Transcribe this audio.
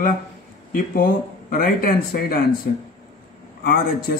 இப்போ right hand side answer RHS.